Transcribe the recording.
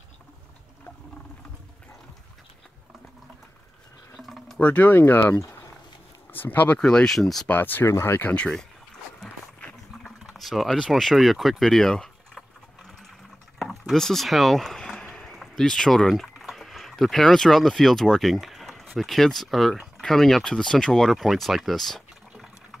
We're doing some public relations spots here in the high country. So I just want to show you a quick video. This is how these children, their parents are out in the fields working. The kids are coming up to the central water points like this.